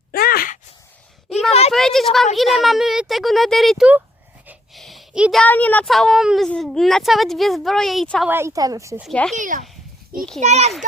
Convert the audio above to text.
Ach. I mamy powiedzieć wam, ile mamy tego nederytu? Idealnie na całe dwie zbroje i całe itemy wszystkie. Kilo. I kilo. Teraz.